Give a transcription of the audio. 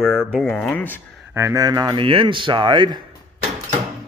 Where it belongs. And then on the inside,